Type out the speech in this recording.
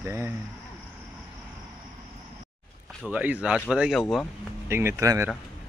तो गाइस आज पता है क्या हुआ, एक मित्र है मेरा।